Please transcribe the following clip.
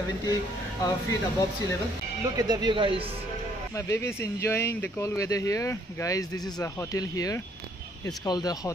70 feet above sea level. Look at the view, guys. My baby is enjoying the cold weather here. Guys, this is a hotel here. It's called the